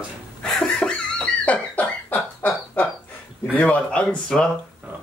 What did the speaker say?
Die Leber hat Angst, wa? Ja.